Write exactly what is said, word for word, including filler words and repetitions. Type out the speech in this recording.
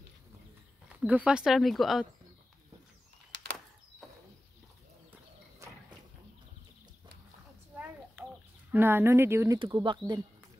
Go faster and we go out. It's very old. No, no need. You need to go back then.